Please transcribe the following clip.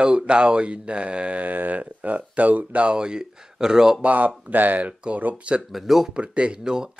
ទៅដោយរបបដែលគោរពសិទ្ធិមនុស្សប្រទេសនោះ។